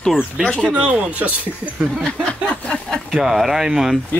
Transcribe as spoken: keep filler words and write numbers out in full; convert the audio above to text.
Torto. Bem Acho que não, mano. Chassi. Carai, mano.